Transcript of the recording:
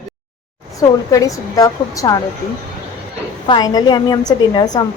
सोलकढीसुद्धा खूप छान होती. फायनली आम्ही आमचं डिनर.